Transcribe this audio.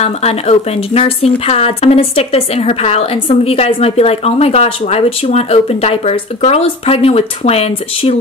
Unopened nursing pads. I'm gonna stick this in her pile, and some of you guys might be like, oh my gosh, why would she want open diapers? A girl is pregnant with twins. She